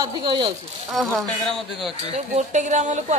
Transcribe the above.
ଅଧିକ ହେଇଯାଉଛି। ଓହୋ। 1 ଗ୍ରାମ ଅଧିକ ଅଛି। 1 ଗ୍ରାମ ହେଲେ।